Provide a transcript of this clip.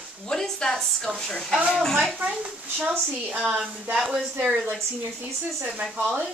What is that sculpture hanging? Oh, my friend Chelsea, that was their like senior thesis at my college.